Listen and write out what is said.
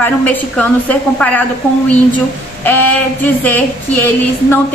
Para um mexicano ser comparado com um índio é dizer que eles não